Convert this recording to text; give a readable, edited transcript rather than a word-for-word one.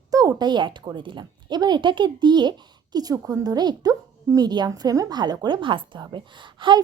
তো ওটাই অ্যাড করে দিলাম। এবার এটাকে দিয়ে কিছুক্ষণ ধরে একটু মিডিয়াম ফ্লেমে ভালো করে ভাজতে হবে। হাই।